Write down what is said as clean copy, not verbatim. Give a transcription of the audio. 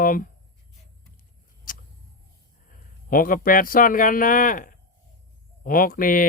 ม6กับ8ซ้อนกันนะ6นี่